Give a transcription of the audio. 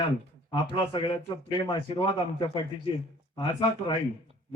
आपला सगळ्याचं प्रेम आशीर्वाद आमच्या पाठीशी असाच राहील.